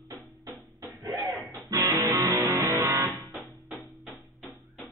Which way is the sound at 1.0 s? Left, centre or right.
Right.